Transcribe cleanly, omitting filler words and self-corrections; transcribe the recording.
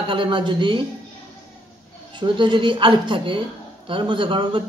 কালেমা যদি শুরুতে যদি আলিফ থাকে তাহলে মুজাক্কার।